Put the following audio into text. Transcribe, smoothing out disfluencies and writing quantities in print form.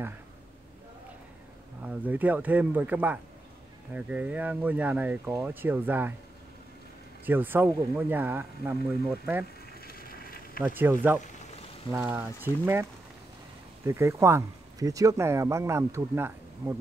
Giới thiệu thêm với các bạn thì cái ngôi nhà này có chiều dài, chiều sâu của ngôi nhà là 11 m và chiều rộng là 9 m. Thì cái khoảng phía trước này là bác làm thụt lại 1.